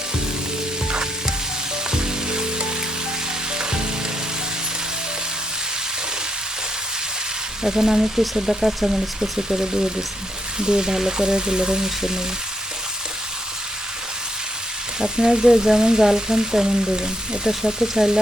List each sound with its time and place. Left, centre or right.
1.9 s music: right
7.6 s speech: centre
10.6 s frying: right
15.0 s frying: right
17.5 s speech: centre